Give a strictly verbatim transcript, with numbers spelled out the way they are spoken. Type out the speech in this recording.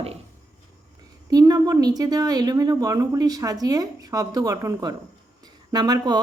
তিন নম্বর, নিচে দেওয়া এলোমেলো বর্ণগুলি সাজিয়ে শব্দ গঠন করো। নাম্বার ক।